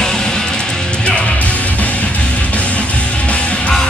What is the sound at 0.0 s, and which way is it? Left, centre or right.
Music, centre.